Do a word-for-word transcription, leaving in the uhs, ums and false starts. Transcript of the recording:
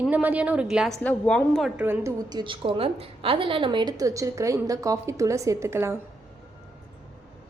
இந்த மாதிரியான ஒரு கிளாஸில் வார்ம் வாட்டர் வந்து ஊற்றி வச்சுக்கோங்க. அதில் நம்ம எடுத்து வச்சுருக்கிற இந்த காஃபி தூளை சேர்த்துக்கலாம்.